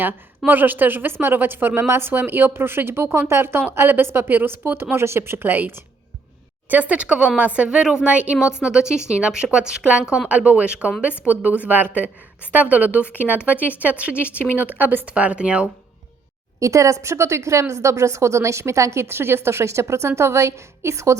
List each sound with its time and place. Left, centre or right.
0.0 s speech: right
6.7 s a woman's voice: right
16.6 s speech: right